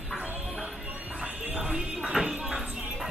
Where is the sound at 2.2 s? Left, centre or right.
Centre.